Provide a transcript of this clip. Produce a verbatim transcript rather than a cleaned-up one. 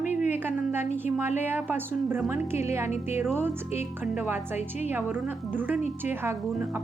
स्वामी विवेकानंदांनी हिमालयापासून भ्रमण केले आणि ते रोज एक खंड वाचायचे. यावरून दृढनिश्चय हा गुण.